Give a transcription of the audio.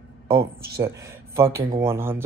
Oh shit, fucking 100.